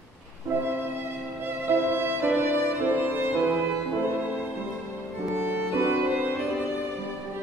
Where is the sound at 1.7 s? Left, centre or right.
Right.